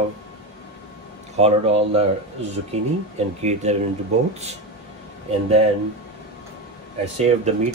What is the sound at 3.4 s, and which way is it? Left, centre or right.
Speech, centre.